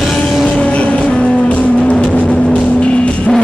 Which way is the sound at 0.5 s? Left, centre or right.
Left.